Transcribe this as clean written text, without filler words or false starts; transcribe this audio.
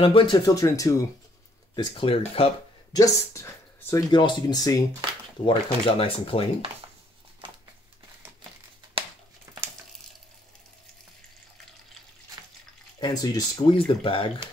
And I'm going to filter into this clear cup just so you can see the water comes out nice and clean. And so you just squeeze the bag.